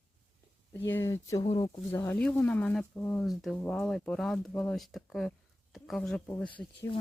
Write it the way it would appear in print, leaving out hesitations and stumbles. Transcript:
Цього року взагалі вона мене здивувала і порадувала. Ось така вже по висоті.